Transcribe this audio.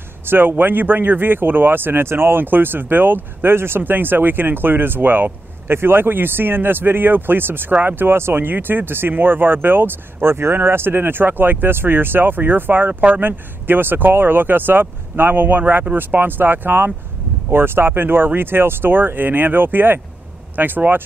So when you bring your vehicle to us and it's an all-inclusive build, those are some things that we can include as well. If you like what you've seen in this video, please subscribe to us on YouTube to see more of our builds, or if you're interested in a truck like this for yourself or your fire department, give us a call or look us up, 911rapidresponse.com, or stop into our retail store in Annville, PA. Thanks for watching.